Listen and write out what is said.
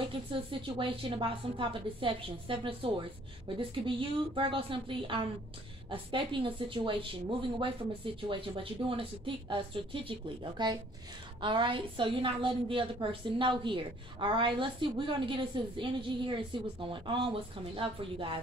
Into a situation about some type of deception. Seven of Swords. Where this could be you, Virgo, simply escaping a situation, moving away from a situation, but you're doing it strategically, okay? All right, so you're not letting the other person know here. All right, let's see. We're going to get into this energy here and see what's going on, what's coming up for you guys.